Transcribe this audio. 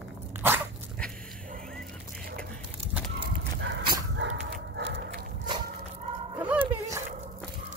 Come on. Come on, baby.